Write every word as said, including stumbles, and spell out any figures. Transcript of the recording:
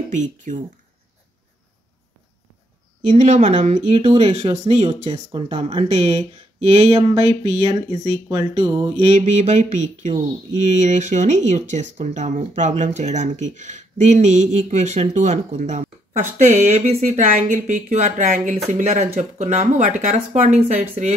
PQ. ఇందులో మనం ఈ టూ రేషియోస్ని యూజ్ చేసుకుంటాం. అంటే A M by P N is equal to A B by P Q, ఈ రేషియోని యూజ్ చేసుకుంటాము ప్రాబ్లం చేయడానికి. దీన్ని ఈక్వేషన్ టూ అనుకుందాం. First A B C triangle, P Q R triangle similar అని చెప్పుకున్నాము. వాటి కరస్పాండింగ్ సైడ్స్.